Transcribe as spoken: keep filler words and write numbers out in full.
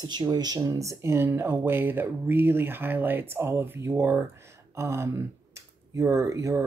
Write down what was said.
Situations in a way that really highlights all of your, um, your, your